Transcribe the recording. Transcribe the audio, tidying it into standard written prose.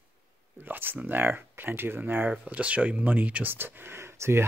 Lots of them there, plenty of them there. I'll just show you money just so you